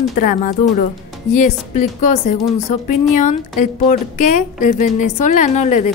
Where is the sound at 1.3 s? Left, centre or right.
Left.